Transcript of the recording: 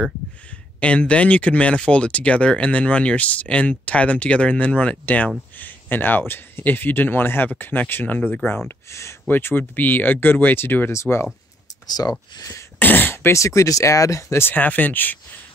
And then you could manifold it together and then run your and tie them together and then run it down and out if you didn't want to have a connection under the ground, which would be a good way to do it as well. So basically just add this half inch.